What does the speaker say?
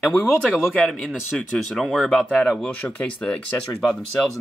And we will take a look at him in the suit too, so don't worry about that. I will showcase the accessories by themselves.